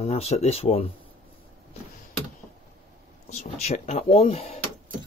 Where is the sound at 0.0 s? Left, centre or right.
Left.